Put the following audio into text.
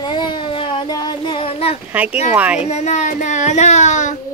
Hai cái ngoài.